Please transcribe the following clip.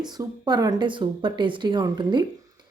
Super అంటే super టేస్టీగా ఉంటుంది.